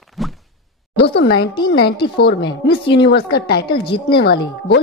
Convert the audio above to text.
दोस्तों 1994 में miss universe का टाइटल जीतने वाली।